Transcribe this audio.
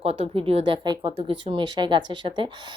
কত ভিডিও দেখাই, কত কিছু মেশাই গাছের সাথে।